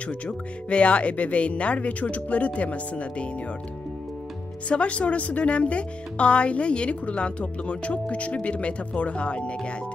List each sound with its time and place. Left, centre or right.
0.0 s speech: left
4.6 s speech: left